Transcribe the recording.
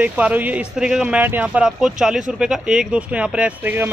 देख पा रहे हो ये इस तरीके का मैट यहाँ पर आपको 40 रुपए का एक दोस्तों यहाँ पर इस तरीके का।